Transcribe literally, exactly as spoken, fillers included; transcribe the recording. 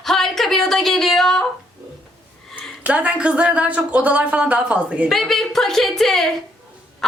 Harika bir oda geliyor. Zaten kızlara daha çok odalar falan daha fazla geliyor. Bebek paketi.